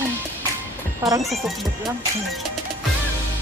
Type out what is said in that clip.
Parang sa sukbot lang.